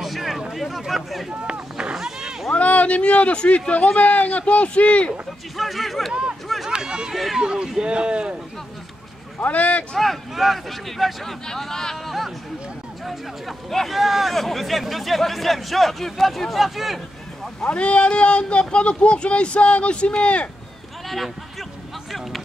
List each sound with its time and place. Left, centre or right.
0.0 s a sound: centre
0.6 s speech: centre
1.3 s run: right
2.0 s a sound: centre
2.5 s a man's voice: left
5.6 s speech: centre
6.7 s run: right
7.1 s speech: centre
7.3 s speech: right
9.4 s a man's voice: left
9.9 s speech: centre
13.0 s speech: centre
17.6 s speech: left